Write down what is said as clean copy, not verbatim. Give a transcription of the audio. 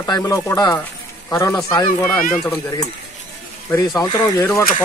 టైంలో కూడా కరోనా సాయం కూడా అందించడం జరిగింది. మరి ఈ సంవత్సరం ఏరువాక.